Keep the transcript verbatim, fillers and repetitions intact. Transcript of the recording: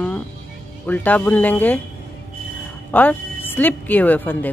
उल्टा बुन लेंगे और स्लिप किए हुए फंदे।